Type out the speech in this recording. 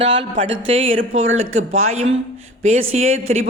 படுத்தே இருப்பவர்களுக்கு பாயும், பேசியே.